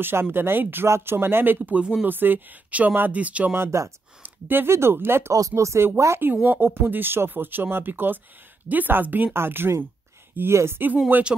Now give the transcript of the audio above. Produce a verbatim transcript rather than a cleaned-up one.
Social media. Na him drag Chioma, na him make people even know say Chioma this, Chioma that. Davido let us know say why he wan open this shop for Chioma, because this has been her dream. Yes, even when Chioma